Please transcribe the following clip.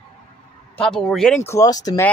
Papa, we're getting close to